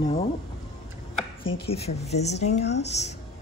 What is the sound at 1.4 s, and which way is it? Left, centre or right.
Speech, centre.